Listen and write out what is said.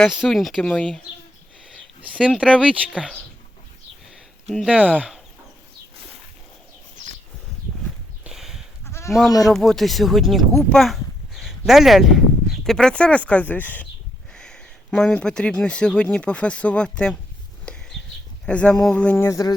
Красуньки мої. Всім травичка. Да. Мами роботи сьогодні купа. Да, Ляль, ти про це розказуєш? Мамі потрібно сьогодні пофасувати замовлення.